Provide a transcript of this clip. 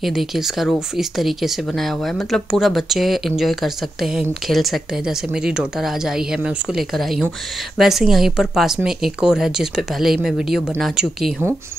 ये देखिए इसका रूफ इस तरीके से बनाया हुआ है, मतलब पूरा बच्चे एंजॉय कर सकते हैं, खेल सकते हैं। जैसे मेरी डॉटर आज आई है, मैं उसको लेकर आई हूँ। वैसे यहीं पर पास में एक और है जिस पे पहले ही मैं वीडियो बना चुकी हूँ।